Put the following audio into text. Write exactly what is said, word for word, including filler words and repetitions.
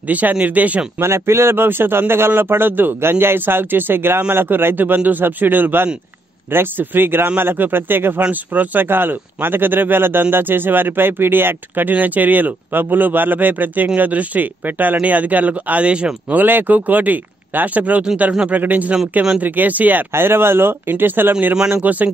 దిశానిర్దేశం. మన పిల్లల భవిష్యత్తు అంధకారంలో పడొద్దు. గంజాయి సాగు చేసే గ్రామాలకు రైతు బంధు సబ్సిడీలు బంద్. డ్రగ్స్ ఫ్రీ గ్రామాలకు ప్రత్యేక ఫండ్స్ ప్రోత్సాహకాలు. మాదక ద్రవ్యాల దందా చేసే వారిపై పీడీ యాక్ట్ కఠిన చర్యలు. పబ్బులు, బార్లపై ప్రత్యేకంగా దృష్టి పెట్టాలని అధికారులకు ఆదేశం. మొగలయ్యకు కోటి రాష్ట్ర ప్రభుత్వం తరఫున ప్రకటించిన ముఖ్యమంత్రి కేసీఆర్. హైదరాబాద్ లో ఇంటి స్థలం నిర్మాణం కోసం.